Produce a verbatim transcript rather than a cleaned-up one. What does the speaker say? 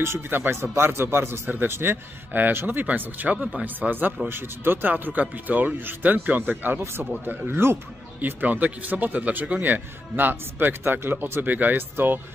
Witam Państwa bardzo, bardzo serdecznie. E, Szanowni Państwo, chciałbym Państwa zaprosić do Teatru Kapitol już w ten piątek albo w sobotę lub i w piątek, i w sobotę, dlaczego nie, na spektakl O co biega. Jest to